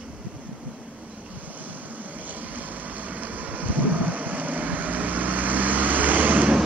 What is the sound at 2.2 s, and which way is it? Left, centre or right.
Vehicle, right.